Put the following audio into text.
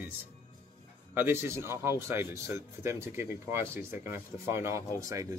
This isn't our wholesalers, so for them to give me prices, they're going to have to phone our wholesalers.